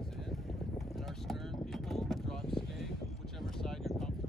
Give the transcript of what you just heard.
In, and our stern people drop skeg, whichever side you're comfortable.